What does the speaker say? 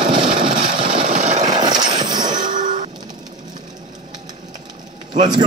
Let's go.